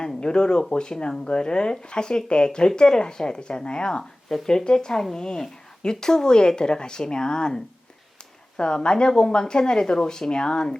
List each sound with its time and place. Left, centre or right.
0.0 s speech: left